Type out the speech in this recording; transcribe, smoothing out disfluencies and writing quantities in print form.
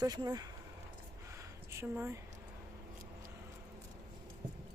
Jesteśmy. Trzymaj.